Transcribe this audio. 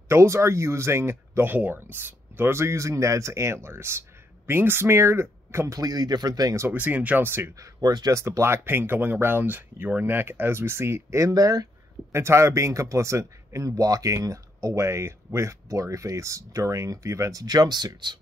Those are using the horns. Those are using Ned's antlers. Being smeared, completely different things. What we see in Jumpsuit, where it's just the black paint going around your neck as we see in there, and Tyler being complicit in walking away with Blurryface during the event's Jumpsuit.